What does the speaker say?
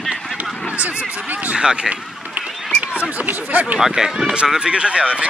Sim, somos amigos. Ok. Somos amigos no Facebook. Ok. A senhora não fica chateada, fica?